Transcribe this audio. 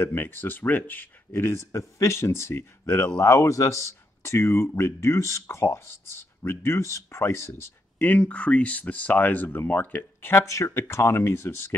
That makes us rich. It is efficiency that allows us to reduce costs, reduce prices, increase the size of the market, capture economies of scale.